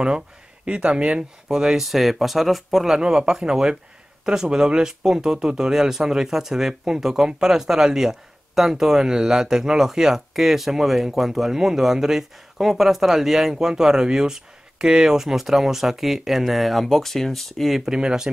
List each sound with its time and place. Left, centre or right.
0.7 s speech: right
1.5 s speech: centre